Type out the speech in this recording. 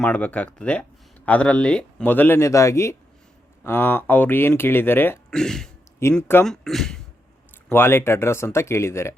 ಮಾಡಬೇಕಾಗ್ತದೆ. ಅದರಲ್ಲಿ ಮೊದಲನೇದಾಗಿ ಅವರು ಏನು ಕೇಳಿದ್ದಾರೆ? Income wallet address ಅಂತ ಕೇಳಿದ್ದಾರೆ.